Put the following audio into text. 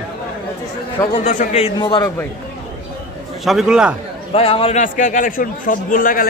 সকল দর্শককে ঈদ মোবারক ভাই। সবই গোল্লা? ভাই আমার আজকে কালেকশন সব গোল্লা।